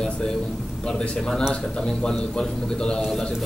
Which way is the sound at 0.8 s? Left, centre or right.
Centre.